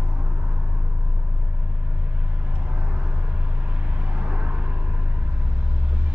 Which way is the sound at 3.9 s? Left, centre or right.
Right.